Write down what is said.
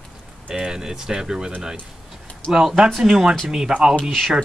And it stabbed her with a knife. Well, that's a new one to me, but I'll be sure